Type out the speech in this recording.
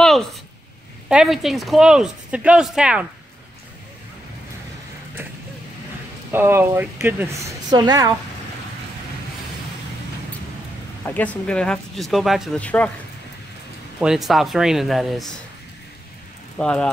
Closed. Everything's closed. It's a ghost town. Oh my goodness. So now, I guess I'm gonna have to just go back to the truck when it stops raining, that is. But